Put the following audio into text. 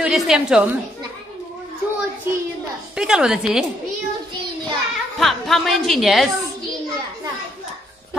Wedest ti am Twm? Real genius. Be galwodd e ti? Real genius. Pa mae'n genius? Real genius.